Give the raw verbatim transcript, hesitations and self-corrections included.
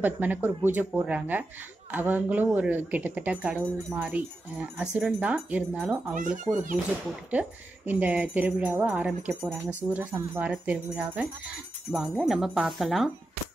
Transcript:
பத்மனுக்கு ஒரு பூஜை போடுறாங்க. அவங்களும் ஒரு கிட்டத்தட்ட கடவுள் மாதிரி, அசுரன் தான் இருந்தாலும் அவங்களுக்கும் ஒரு பூஜை போட்டுட்டு இந்த திருவிழாவை ஆரம்பிக்க போகிறாங்க. சூரசம்ஹார திருவிழாவை வாங்க நம்ம பார்க்கலாம்.